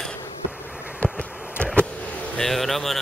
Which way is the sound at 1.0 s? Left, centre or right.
Left.